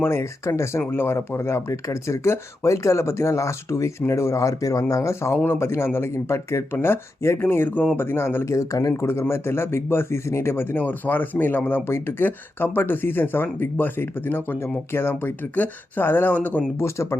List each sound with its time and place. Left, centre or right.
0.0 s speech: left
0.8 s speech: left
6.7 s speech: left
7.2 s speech: left
8.5 s speech: left
16.3 s speech: left
16.8 s speech: left